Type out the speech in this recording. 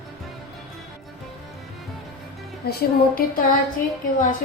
अशी मोठी तळाची किंवा अशी.